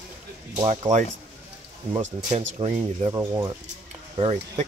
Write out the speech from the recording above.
Black lights, the most intense green you'd ever want. Very thick.